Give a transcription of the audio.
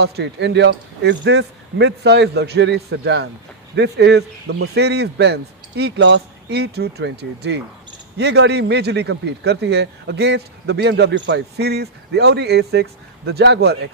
State India is this mid-size luxury sedan. This is the Mercedes-Benz E-Class E220D. ये गाड़ी majorly compete करती है against the BMW 5 Series, the Audi A6, the Jaguar.